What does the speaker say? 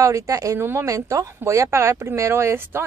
Ahorita en un momento voy a apagar primero esto.